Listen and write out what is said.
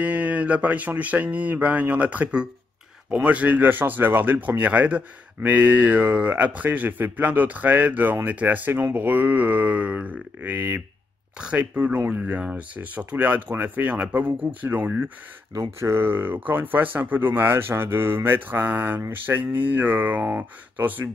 L'apparition du Shiny, ben il y en a très peu. Bon, moi j'ai eu la chance de l'avoir dès le premier raid, mais après j'ai fait plein d'autres raids, on était assez nombreux et très peu l'ont eu. Hein. C'est sur tous les raids qu'on a fait, il n'y en a pas beaucoup qui l'ont eu. Donc encore une fois, c'est un peu dommage, hein, de mettre un shiny dans une